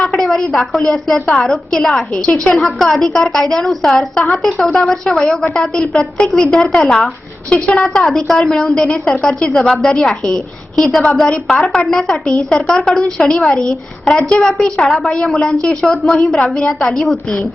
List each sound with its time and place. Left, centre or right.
0.0 s a woman's voice: centre
8.0 s a woman's voice: centre